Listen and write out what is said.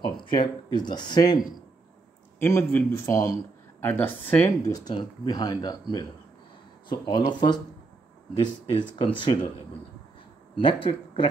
Object is the same, image will be formed at the same distance behind the mirror. So all of us, this is considerable. Next.